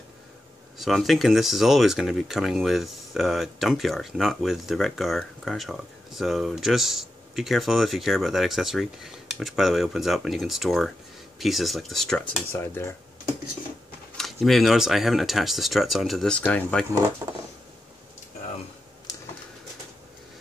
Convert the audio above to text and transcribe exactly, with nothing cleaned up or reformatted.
So I'm thinking this is always gonna be coming with uh, Dump Yard, not with the Wreck-Gar Crash Hog. So just be careful if you care about that accessory, which by the way opens up and you can store pieces like the struts inside there. You may have noticed I haven't attached the struts onto this guy in bike mode. Um,